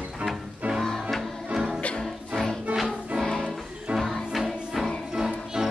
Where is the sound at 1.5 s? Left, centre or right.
Centre.